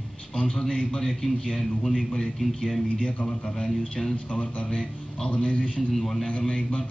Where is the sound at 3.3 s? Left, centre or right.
Left.